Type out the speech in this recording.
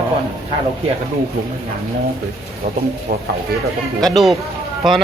ก่อนถ้าเราเคลียร์กระดูกลงงานงอกเลย เราต้องพอเผาเทสเราต้องดู กระดูกพอ